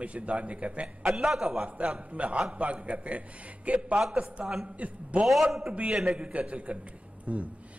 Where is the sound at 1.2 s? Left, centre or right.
Centre.